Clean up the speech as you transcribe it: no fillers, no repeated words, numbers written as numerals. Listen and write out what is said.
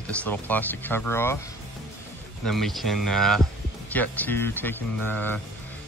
This little plastic cover off. Then we can get to taking the